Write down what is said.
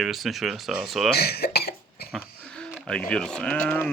Çevirsin şöyle sağa sola. Hadi gidiyoruz.